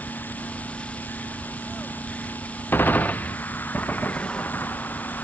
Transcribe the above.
(no speech)